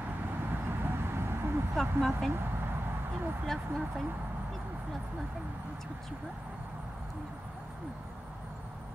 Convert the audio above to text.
Little fluff muffin. Little fluff muffin. Little fluff muffin. That's what you are. Little fluff muffin.